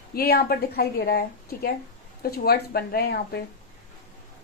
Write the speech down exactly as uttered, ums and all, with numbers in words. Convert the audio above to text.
ये यहाँ पर दिखाई दे रहा है, ठीक है, कुछ वर्ड्स बन रहे हैं यहाँ पे।